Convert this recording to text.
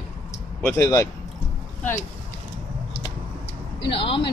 What it tastes like? Like, you know, almond.